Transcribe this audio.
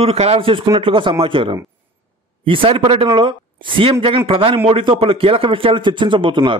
ఖరారు చేసుకున్నట్లుగా సమాచారం. ఈసారి పర్యటనలో సీఎం జగన్ ప్రధాని మోడీతో పలు కీలక విషయాలు చర్చించబోతున్నారు.